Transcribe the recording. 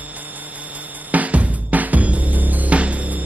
(no speech)